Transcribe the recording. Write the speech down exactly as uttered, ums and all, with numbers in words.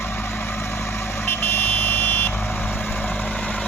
(no speech)